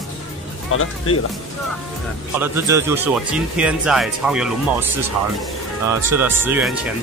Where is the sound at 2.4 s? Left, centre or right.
Centre.